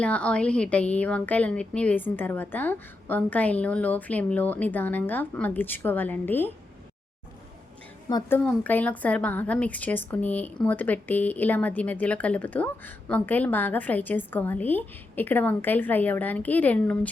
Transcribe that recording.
ఇలా oil heat అయ్యి వంకాయలన్నింటినీ వేసిన తర్వాత వంకాయలను లో ఫ్లేమ్లో నిదానంగా మగ్గించుకోవాలండి. మొత్తం వంకాయలను ఒకసారి బాగా మిక్స్ చేసుకుని మూత పెట్టి ఇలా మధ్య మధ్యలో కలుపుతూ వంకాయలు బాగా ఫ్రై చేసుకోవాలి. ఇక్కడ వంకాయలు ఫ్రై అవ్వడానికి 2 నుంచి